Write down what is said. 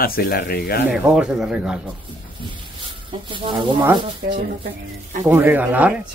Se la regala. Mejor se la regalo. Algo más. Con regalar.